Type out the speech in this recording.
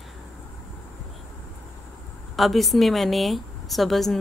अब इसमें मैंने सब्ज़।